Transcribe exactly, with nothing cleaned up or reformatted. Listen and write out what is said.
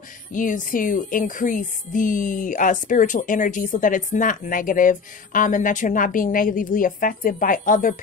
you to increase the uh, spiritual energy so that it's not negative, um, and that you're not being negatively affected by other